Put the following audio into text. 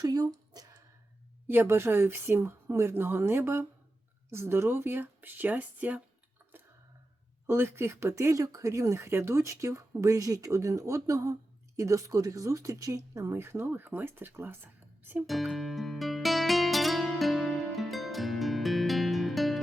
Я бажаю всім мирного неба, здоров'я, щастя, легких петельок, рівних рядочків. Бережіть один одного і до скорих зустрічей на моїх нових майстер-класах. Всім пока!